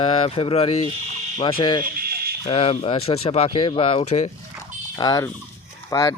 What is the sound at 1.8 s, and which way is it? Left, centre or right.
Buzzer, right.